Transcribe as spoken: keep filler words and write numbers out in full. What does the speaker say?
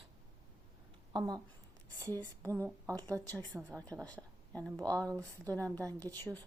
Ama siz bunu atlatacaksınız arkadaşlar. Yani bu ağrılısı dönemden geçiyorsunuz.